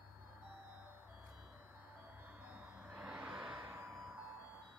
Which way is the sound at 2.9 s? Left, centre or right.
Centre.